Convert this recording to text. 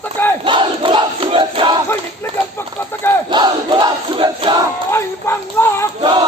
থেকে লাল গোলাপ শুভেচ্ছা। সৈনিক লীগের পক্ষ থেকে লাল গোলাপ শুভেচ্ছা। ওই বাংলা।